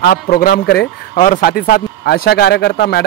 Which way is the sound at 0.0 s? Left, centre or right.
Left.